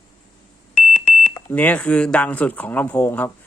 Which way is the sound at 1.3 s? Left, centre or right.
Centre.